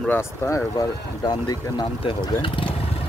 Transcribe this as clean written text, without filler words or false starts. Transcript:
রাস্তা, এবার ডান দিকে নামতে হবে।